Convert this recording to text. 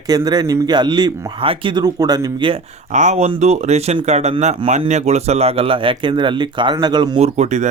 ಯಾಕೆಂದರೆ ನಿಮಗೆ ಅಲ್ಲಿ ಹಾಕಿದರೂ ಕೂಡ ನಿಮಗೆ ಆ ಒಂದು ರೇಷನ್ ಕಾರ್ಡನ್ನು ಮಾನ್ಯಗೊಳಿಸಲಾಗಲ್ಲ. ಯಾಕೆಂದರೆ ಅಲ್ಲಿ ಕಾರಣಗಳು ಮೂರು ಕೊಟ್ಟಿದ್ದಾರೆ.